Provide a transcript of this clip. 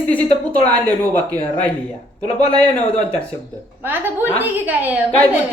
तिची तर पुतळा आणले उभा राहिली या. तुला बोला ये ना दोन चार शब्द. मग आता बोलते की काय? काय बोलते?